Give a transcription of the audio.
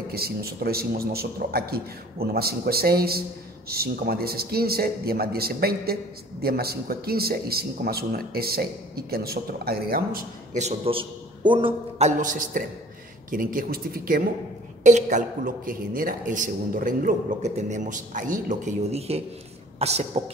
Que si nosotros decimos nosotros aquí 1 más 5 es 6, 5 más 10 es 15, 10 más 10 es 20, 10 más 5 es 15 y 5 más 1 es 6. Y que nosotros agregamos esos dos 1 a los extremos. Quieren que justifiquemos el cálculo que genera el segundo renglón, lo que tenemos ahí, lo que yo dije hace poquito.